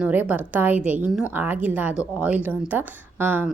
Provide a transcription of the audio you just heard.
ನೊರೆ ಬರ್ತಾ ಇದೆ, ಇನ್ನೂ ಆಗಿಲ್ಲ ಅದು ಆಯಿಲು ಅಂತ.